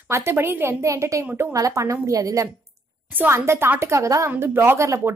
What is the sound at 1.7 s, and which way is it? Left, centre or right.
Speech, right.